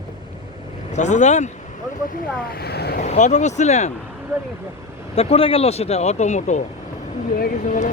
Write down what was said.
চাচা যান, অটো করছিলেন, তা করে গেল সেটা অটো মোটো?